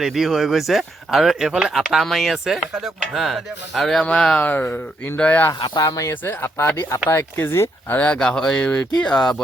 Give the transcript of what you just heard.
Ready হৈ গৈছে আৰু এইফালে আটা মাৰি আছে। হা, আৰু আমাৰ ইন্দ্ৰয়া আটা মাৰি আছে, আটা দি আটা 1 কেজি আৰু এয়া গাহৰি কি।